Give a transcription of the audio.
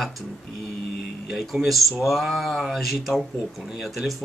E aí começou a agitar um pouco, né? E a